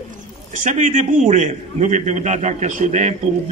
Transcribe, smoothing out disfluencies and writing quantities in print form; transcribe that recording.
Sapete pure, noi vi abbiamo dato anche a suo tempo.